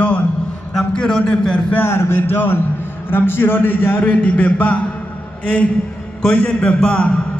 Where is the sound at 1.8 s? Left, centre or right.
Left.